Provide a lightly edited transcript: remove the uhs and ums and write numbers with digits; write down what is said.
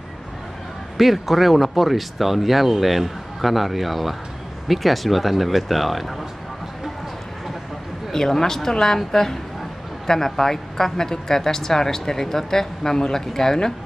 Pirkko Reuna Porista on jälleen Kanarialla. Mikä sinua tänne vetää aina? Ilmastolämpö, tämä paikka. Mä tykkään tästä saaresta eritoten. Mä oon muillakin käynyt.